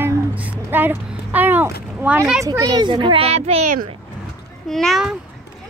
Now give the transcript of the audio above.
I don't want to take it as an grab him? No.